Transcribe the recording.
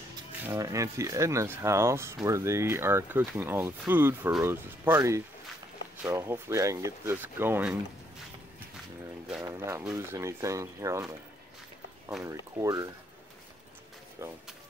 Auntie Edna's house, where they are cooking all the food for Rose's party. So hopefully I can get this going and not lose anything here on the recorder. So.